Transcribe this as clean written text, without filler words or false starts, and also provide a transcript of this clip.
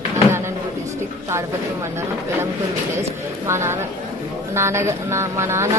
నాది అనంతపూర్ డిస్టిక్, తాడిపత్రి మండలం, వెలంకూరు విలేజ్. మా నాన్న.